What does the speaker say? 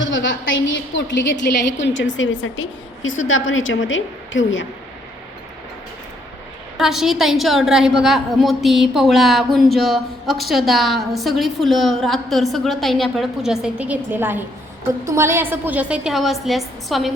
बघा, ताईंनी एक पोटली घेतलेली आहे कुंचन सेवेसाठी, ही सुद्धा आपण ह्याच्यामध्ये ठेवूया. अशी ताईंची ऑर्डर आहे बघा, मोती, पवळा, गुंज, अक्षदा, सगळी फुलं, अत्तर सगळं ताईंनी आपल्याला पूजा साहित्य घेतलेलं आहे. तर तुम्हालाही असं पूजा साहित्य हवं असल्यास स्वामी.